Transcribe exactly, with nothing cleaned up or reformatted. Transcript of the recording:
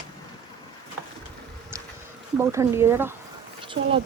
બહુ ઠંડી છે જરા. ચલો.